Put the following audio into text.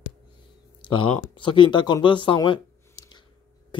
Đó, sau khi chúng ta convert xong ấy.